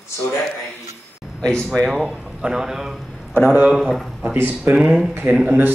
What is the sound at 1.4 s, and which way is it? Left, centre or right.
Speech, centre.